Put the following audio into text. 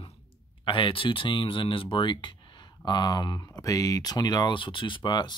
I had two teams in this break. I paid $20 for two spots.